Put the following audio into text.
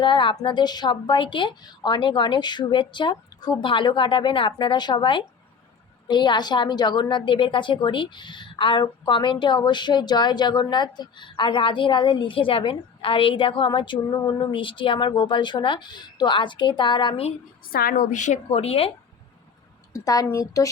আপনাদের সবাইকে অনেক অনেক শুভেচ্ছা, খুব ভালো কাটাবেন আপনারা সবাই, এই আশা আমি জগন্নাথ দেবের কাছে করি। আর কমেন্টে অবশ্যই জয় জগন্নাথ আর রাধে রাধে লিখে যাবেন। আর এই দেখো আমার চুন্নু মুন্নু মিষ্টি আমার গোপাল সোনা। তো আজকে তার আমি স্নান অভিষেক করিয়ে তার নিত্য।